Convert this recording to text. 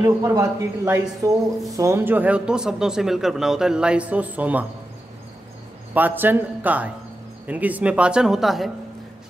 ऊपर बात की कि लाइसोसोम जो है वो दो शब्दों से मिलकर बना होता है, लाइसोसोमा पाचन काय, यानी कि इसमें पाचन होता है।